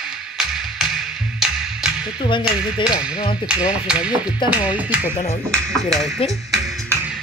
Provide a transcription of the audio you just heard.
Esto va en gabinete grande, ¿no? Antes probamos el gabinete Tannoy, tipo Tannoy, que era este.